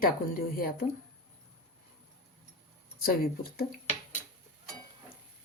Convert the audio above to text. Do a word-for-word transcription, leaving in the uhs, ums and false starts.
टाकून देऊ हे आपण चवीपुरतं.